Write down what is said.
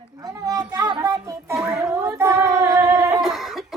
दुनवे का पति तरु तर।